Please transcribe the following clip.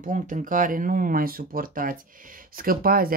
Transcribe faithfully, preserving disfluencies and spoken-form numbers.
Punct în care nu mai suportați. Scăpați de